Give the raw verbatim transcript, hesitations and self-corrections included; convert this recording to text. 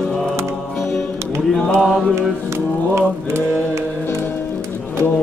우리 막을 수 없네.